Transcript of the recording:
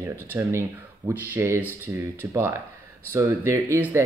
determining which shares to buy. So there is that.